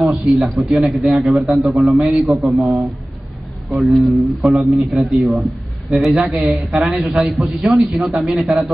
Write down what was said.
Y las cuestiones que tengan que ver tanto con lo médico como con lo administrativo. Desde ya que estarán ellos a disposición y si no también estará todo.